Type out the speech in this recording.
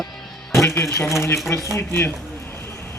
Добрий день, шановні присутні.